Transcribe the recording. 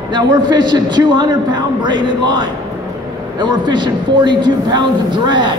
Now we're fishing 200-pound braided line, and we're fishing 42 pounds of drag.